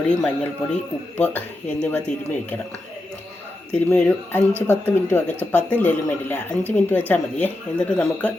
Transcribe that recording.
മഞ്ഞൾപ്പൊടി, ഉപ്പ് എന്നിവ തിരുമ്മി വയ്ക്കണം. തിരുമ്മി ഒരു 5-10 മിനിറ്റ് വെച്ച, 10 വേണ്ടില്ല, 5 മിനിറ്റ് വെച്ചാൽ മതിയേ. എന്നിട്ട് നമുക്ക്